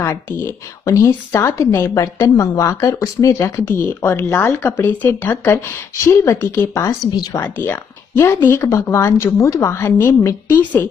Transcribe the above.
काट दिए। उन्हें 7 नए बर्तन मंगवाकर उसमें रख दिए और लाल कपड़े से ढककर शीलवती के पास भिजवा दिया। यह देख भगवान जुमूतवाहन ने मिट्टी से